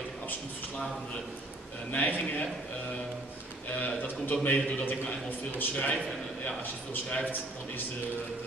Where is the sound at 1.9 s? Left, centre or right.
Left.